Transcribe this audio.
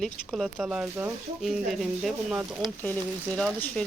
Çikolatalarda indirimde. Bunlar da 10 TL ve üzeri alışveriş.